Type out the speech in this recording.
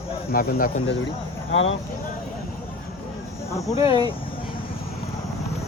मागून दाखवून द्या जोडी. हॅलो, अरे कुठे आहे?